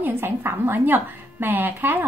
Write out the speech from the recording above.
Những sản phẩm ở Nhật mà khá là.